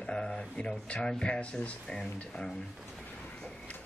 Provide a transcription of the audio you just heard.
Time passes, and.